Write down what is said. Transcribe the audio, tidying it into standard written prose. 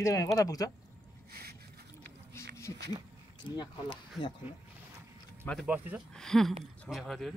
कता पुग्छ? यहाँ खोला। यहाँ खोला। माथि बस्ती छ? यहाँ खोलातिर।